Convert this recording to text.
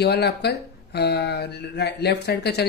ये वाला आपका लेफ्ट साइड का चल।